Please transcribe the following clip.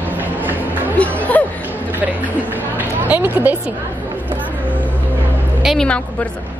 Добре. Еми, къде си? Еми, малко бърза.